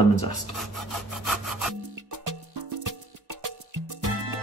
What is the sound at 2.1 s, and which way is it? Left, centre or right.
Music, right.